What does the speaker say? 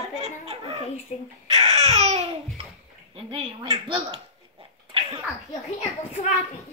It now? Okay, sing. I'm gonna wipe booger. Look, your hands are sloppy.